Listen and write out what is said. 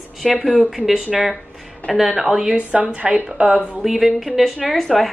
Shampoo, conditioner, and then I'll use some type of leave-in conditioner. So I